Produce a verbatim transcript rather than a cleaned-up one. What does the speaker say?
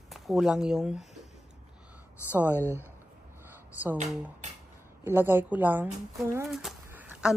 Kulang yung soil. So, ilagay ko lang kung ano.